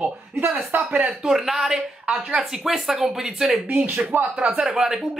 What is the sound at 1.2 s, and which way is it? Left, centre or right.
Speech, centre.